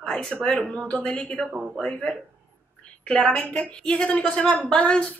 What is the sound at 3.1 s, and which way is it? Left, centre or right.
A woman's voice, centre.